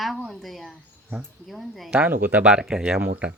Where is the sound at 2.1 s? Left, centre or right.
Right.